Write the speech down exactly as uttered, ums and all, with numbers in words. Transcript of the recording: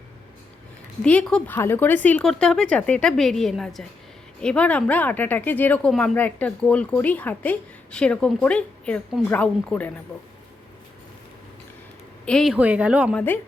দিয়ে খুব ভালো করে সিল করতে হবে যাতে এটা বেরিয়ে না যায়। এবার আমরা আটাটাকে যেরকম আমরা একটা গোল করি হাতে, সেরকম করে এরকম রাউন্ড করে নেব। এই হয়ে গেল আমাদের।